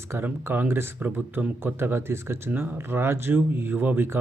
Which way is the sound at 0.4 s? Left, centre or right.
Right.